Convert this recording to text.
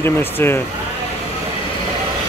Видимости.